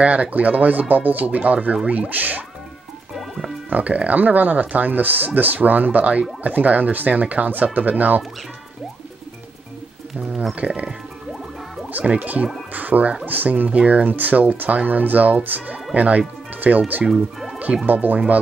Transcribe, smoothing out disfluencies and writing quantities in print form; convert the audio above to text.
Erratically, otherwise the bubbles will be out of your reach. Okay, I'm gonna run out of time this run, but I think I understand the concept of it now. Okay. Just gonna keep practicing here until time runs out, and I fail to keep bubbling, by